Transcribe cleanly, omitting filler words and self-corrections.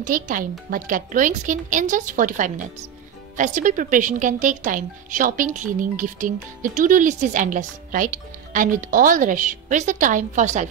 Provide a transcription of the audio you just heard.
Take time, but get glowing skin in just 45 minutes. Festival preparation can take time. Shopping, cleaning, gifting, the to-do list is endless, right? And with all the rush, where's the time for self?